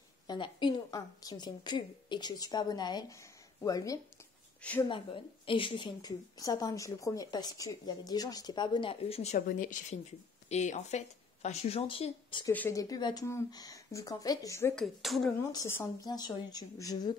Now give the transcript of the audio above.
Il y en a une ou un qui me fait une pub et que je suis pas abonnée à elle ou à lui, je m'abonne et je lui fais une pub. Ça, par exemple, le premier, parce qu'il y avait des gens, j'étais pas abonnée à eux, je me suis abonnée, j'ai fait une pub. Et en fait, enfin, je suis gentille, parce que je fais des pubs à tout le monde. Vu qu'en fait, je veux que tout le monde se sente bien sur YouTube. Je veux